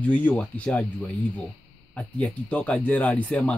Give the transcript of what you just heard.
Juu hiyo wakishajua hivyo, ati akitoka jela alisema.